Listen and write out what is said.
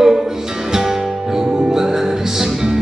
Nobody sees.